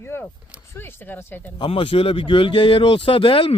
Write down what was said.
Yok. Şu işte Karaçay'dan. Ama şöyle bir gölge yeri olsa değil mi?